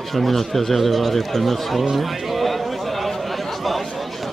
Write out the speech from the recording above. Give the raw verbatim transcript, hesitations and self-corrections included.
Siamo in attesa di arrivare il permesso.